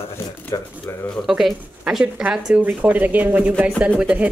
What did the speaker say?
Okay, I should have to record it again when you guys done with the head.